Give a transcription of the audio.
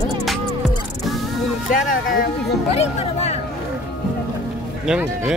Yang.